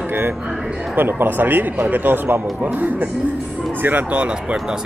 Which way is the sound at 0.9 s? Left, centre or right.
Right.